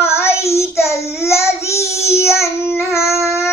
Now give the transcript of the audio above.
أرأيت الذي ينهى.